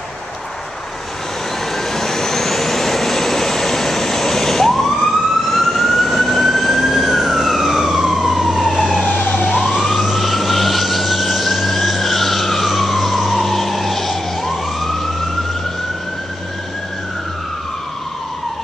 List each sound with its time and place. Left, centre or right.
1.8 s vehicle: centre
9.1 s emergency vehicle: left
9.5 s emergency vehicle: centre